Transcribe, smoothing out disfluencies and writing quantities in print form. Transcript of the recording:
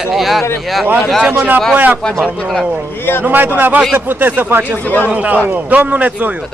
O aducem înapoi acum. Numai dumneavoastră puteți să faceți lucrul ăsta. Domnul Nețoiu.